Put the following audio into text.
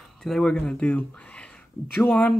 Today we're gonna do Ju-On.